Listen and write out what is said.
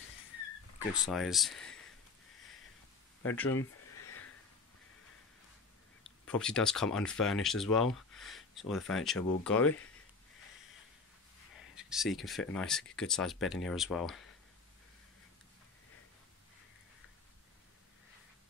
Good size bedroom. Property does come unfurnished as well, so all the furniture will go. As you can see, you can fit a nice good sized bed in here as well.